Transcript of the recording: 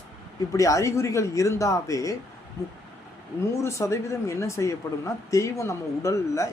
இப்படி அறிகுறிகள் இருந்தாவே 100% என்ன செய்யப்படும்னா தெய்வம் நம்ம உடலில்.